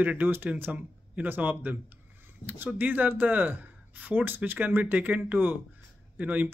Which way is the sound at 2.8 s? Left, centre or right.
Right.